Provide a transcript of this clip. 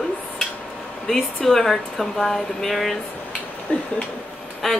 These two are hard to come by, the mirrors. And